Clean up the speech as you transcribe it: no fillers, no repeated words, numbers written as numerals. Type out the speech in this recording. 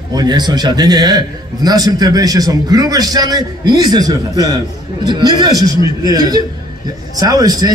O nie, sąsiad, nie, nie. W naszym TBS-ie są grube ściany i nic nie słychać. Tak. Nie wierzysz mi? Nie. Nie. Całe szczęście.